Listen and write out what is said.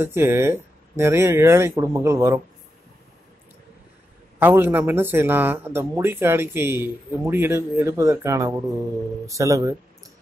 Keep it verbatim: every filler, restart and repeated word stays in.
அதுக்கு நிறைய ஏழை குடும்பங்கள் வரும். அவங்களுக்கு நம்ம என்ன செய்யலாம்? அந்த முடி காணிக்கை, முடி எடு எடுப்பதற்கான ஒரு செலவு.